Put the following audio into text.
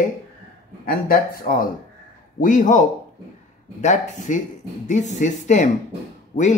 And that's all. We hope that this system will